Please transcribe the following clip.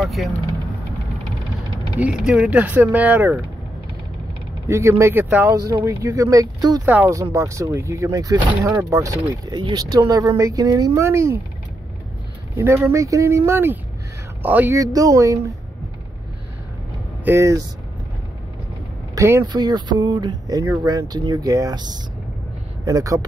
Fucking, dude, it doesn't matter. You can make 1,000 a week. You can make $2,000 a week. You can make $1,500 a week. You're still never making any money. You're never making any money. All you're doing is paying for your food and your rent and your gas and a couple